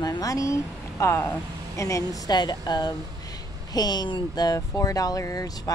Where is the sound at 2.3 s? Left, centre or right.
Left.